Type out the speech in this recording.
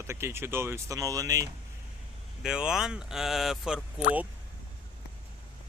Такий чудовий встановлений диван, фаркоп.